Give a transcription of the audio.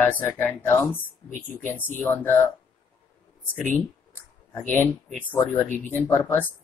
Are certain terms which you can see on the screen. Again, it's for your revision purpose.